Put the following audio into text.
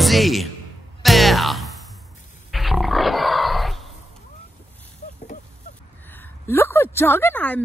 Bear. Look what Jog and I